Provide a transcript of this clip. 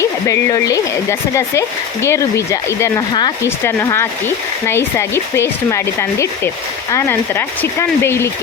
ಬೆಳ್ಳುಳ್ಳಿ, ಗಸಗಸೆ, ಗೇರು ಬೀಜ ಇದನ್ನು ಹಾಕಿ, ಇಷ್ಟನ್ನು ಹಾಕಿ ನೈಸಾಗಿ ಪೇಸ್ಟ್ ಮಾಡಿ ತಂದಿಟ್ಟೆ. ಆನಂತರ ಚಿಕನ್ ಬೇಯಲಿಕ್ಕೆ.